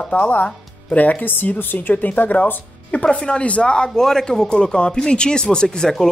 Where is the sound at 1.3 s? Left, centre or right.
Left.